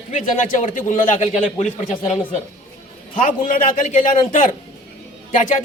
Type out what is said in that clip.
21 जणांच्या वरती गुन्हा दाखल केलाय पोलीस प्रशासनानं सर. हा गुन्हा दाखल केल्यानंतर त्याच्या